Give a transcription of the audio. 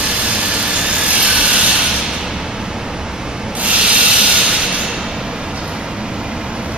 (no speech)